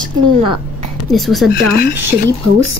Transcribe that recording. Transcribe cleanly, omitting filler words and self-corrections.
This was a dumb, shitty post.